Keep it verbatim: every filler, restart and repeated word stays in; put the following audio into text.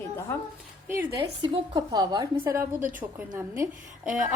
Daha. Bir de sibop kapağı var. Mesela bu da çok önemli. Ee,